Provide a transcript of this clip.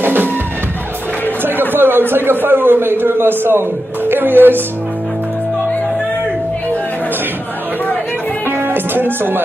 Take a photo of me doing my song. Here he is. It's Tinsel Man.